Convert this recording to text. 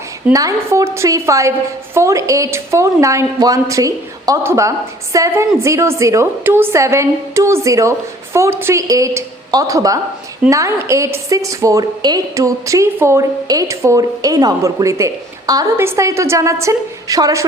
9435484913 অথবা 7002720438 অথবা 9864823484 এই নম্বরগুলিতে। আরও বিস্তারিত জানাচ্ছেন সরাসরি।